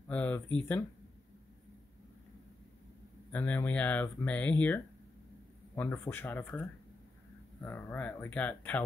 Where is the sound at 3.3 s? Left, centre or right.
Centre.